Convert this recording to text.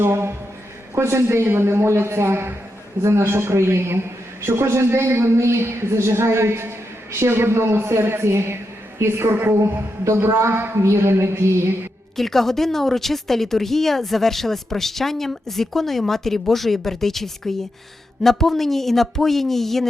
Кожен день вони моляться за нашу країну, що кожен день вони зажигають ще в одному серці іскорку добра, віри, надії. Кількагодинна урочиста літургія завершилась прощанням з іконою Матері Божої Бердичівської. Наповнені і напоєні її.